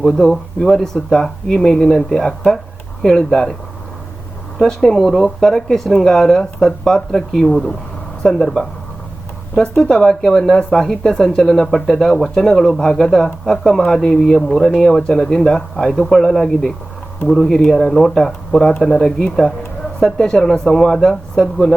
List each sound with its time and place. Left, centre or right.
0.0 s speech: centre
4.5 s speech: centre
9.9 s speech: centre